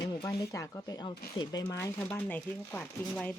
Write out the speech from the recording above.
ในหมู่บ้านได้จากก็ไปเอาเศษใบไม้ค่ะบ้านไหนที่เขากวาดทิ้งไว้